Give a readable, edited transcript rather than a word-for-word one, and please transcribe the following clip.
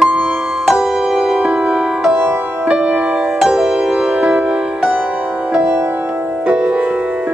(no speech)